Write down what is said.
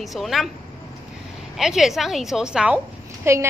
Số 5. Em chuyển sang hình số 6. Hình này.